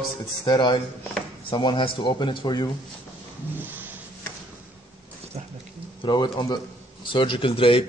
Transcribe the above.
It's sterile. Someone has to open it for you. Throw it on the surgical drape.